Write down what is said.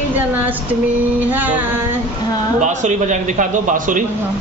जन्माष्टमी है। बांसुरी बजा के दिखा दो, बांसुरी।